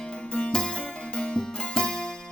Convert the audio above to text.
(no speech)